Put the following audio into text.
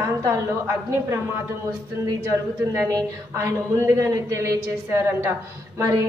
ప్రాంతాల్లో అగ్ని ప్రమాదం వస్తుంది, జరుగుతుందని ఆయన ముందుగానే తెలియజేశారంట. మరి.